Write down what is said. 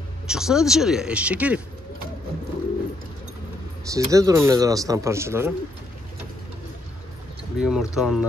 Çıksana dışarıya eşek herif. Sizde durum nedir aslan parçaları? Bir yumurta onlar.